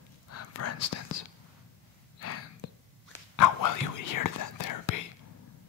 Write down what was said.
For instance, and how well you adhere to that therapy.